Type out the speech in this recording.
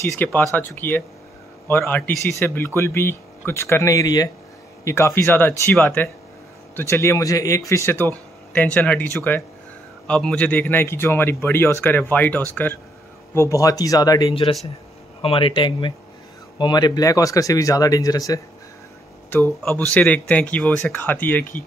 इसके पास आ चुकी है और आरटीसी से बिल्कुल भी कुछ कर नहीं रही है। ये काफ़ी ज़्यादा अच्छी बात है। तो चलिए, मुझे एक फ़िश से तो टेंशन हट ही चुका है। अब मुझे देखना है कि जो हमारी बड़ी ऑस्कर है, वाइट ऑस्कर, वो बहुत ही ज़्यादा डेंजरस है हमारे टैंक में। वो हमारे ब्लैक ऑस्कर से भी ज़्यादा डेंजरस है। तो अब उसे देखते हैं कि वो उसे खाती है कि।